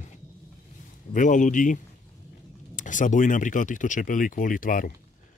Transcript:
Veľa ľudí sa bojí napríklad týchto čepelí kvôli tvaru.